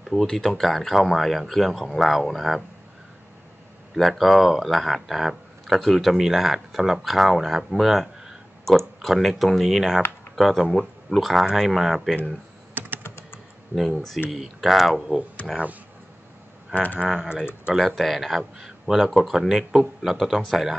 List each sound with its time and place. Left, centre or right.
0.0 s speech: centre
3.9 s speech: centre
13.0 s typing: left
14.3 s speech: centre
16.7 s speech: left
17.7 s speech: centre